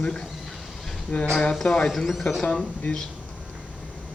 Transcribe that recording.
Ve hayata aydınlık katan bir.